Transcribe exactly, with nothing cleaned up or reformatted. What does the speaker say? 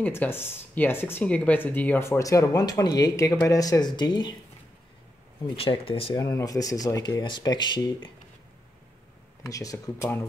It's got, yeah, sixteen gigabytes of D D R four. It's got a one twenty-eight gigabyte S S D. Let me check this. I don't know if this is like a, a spec sheet. I think it's just a coupon or